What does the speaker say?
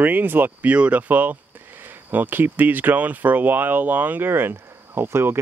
Greens look beautiful. We'll keep these growing for a while longer and hopefully we'll get